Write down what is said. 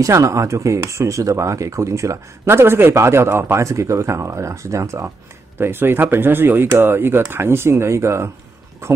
一下呢啊，就可以顺势的把它给扣进去了。那这个是可以拔掉的啊，拔一次给各位看好了，是这样子啊。对，所以它本身是有一个弹性的一个空。